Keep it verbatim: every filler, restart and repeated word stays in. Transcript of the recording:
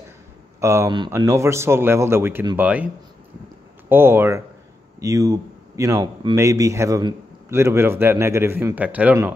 um, an oversold level that we can buy, or you, you know, maybe have a little bit of that negative impact. I don't know.